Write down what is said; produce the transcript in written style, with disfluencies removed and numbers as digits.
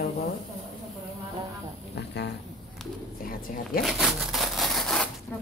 Apa? Maka sehat-sehat ya.